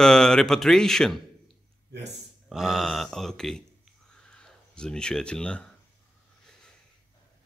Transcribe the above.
Repatriation? Yes. А, окей. Замечательно.